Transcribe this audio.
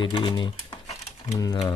Di ini. Nah.